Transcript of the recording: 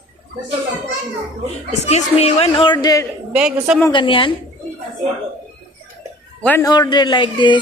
Excuse me, one order. Be, gusto mong ganyan? One order like this.